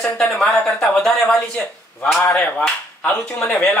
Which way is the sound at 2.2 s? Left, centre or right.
Left.